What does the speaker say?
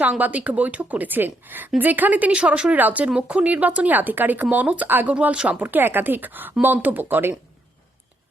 সাংবাদিক বৈঠক করেছিলেন, যেখানে তিনি সরাসরি রাজ্যের মুখ্য নির্বাচনী আধিকারিক মনোজ আগরওয়াল সম্পর্কে একাধিক মন্তব্য করেন।